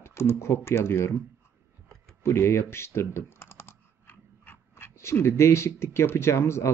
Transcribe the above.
Bunu kopyalıyorum. Buraya yapıştırdım. Şimdi değişiklik yapacağımız